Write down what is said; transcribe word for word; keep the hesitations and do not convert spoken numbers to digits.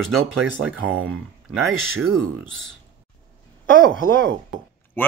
There's no place like home. Nice shoes. Oh, hello.